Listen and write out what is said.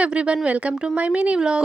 Everyone, welcome to my mini vlog.